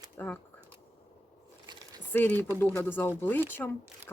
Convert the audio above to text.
Так. Серії по догляду за обличчям.